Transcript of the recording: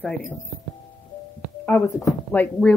Exciting. I was like really.